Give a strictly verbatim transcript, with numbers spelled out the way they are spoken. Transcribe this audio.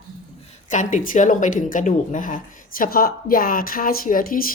การติดเชื้อลงไปถึงกระดูกนะคะ เฉพาะยาฆ่าเชื้อที่